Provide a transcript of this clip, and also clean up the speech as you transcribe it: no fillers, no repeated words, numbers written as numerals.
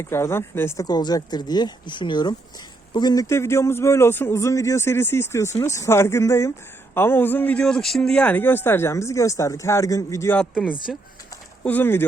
Tekrardan destek olacaktır diye düşünüyorum. Bugünlük de videomuz böyle olsun. Uzun video serisi istiyorsunuz, farkındayım. Ama uzun videoluk şimdi yani göstereceğimizi gösterdik. Her gün video attığımız için uzun video.